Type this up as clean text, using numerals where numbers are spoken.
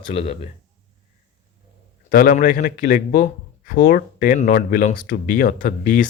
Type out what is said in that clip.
চলে যাবে। তাহলে আমরা এখানে কি লিখব? 4 10 not belongs to B, অর্থাৎ বি।